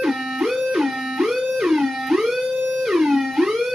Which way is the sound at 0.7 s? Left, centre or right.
Centre.